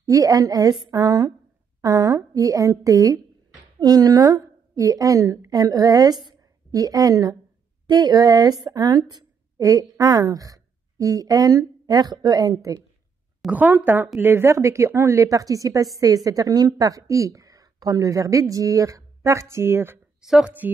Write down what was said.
INS, 1, 1, INT, INM, INMES, INTES, int et INR, INRENT. Grand 1, les verbes qui ont les participes passés se terminent par I, comme le verbe dire, partir, sortir.